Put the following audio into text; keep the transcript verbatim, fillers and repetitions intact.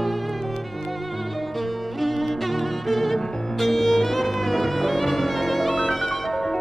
(no speech)